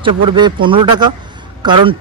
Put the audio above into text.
পড়বে 15 টাকা, কারণ।